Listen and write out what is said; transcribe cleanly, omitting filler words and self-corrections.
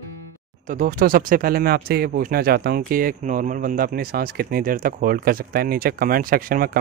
तो दोस्तों सबसे पहले मैं आपसे ये पूछना चाहता हूँ कि एक नॉर्मल बंदा अपनी सांस कितनी देर तक होल्ड कर सकता है। नीचे कमेंट सेक्शन में।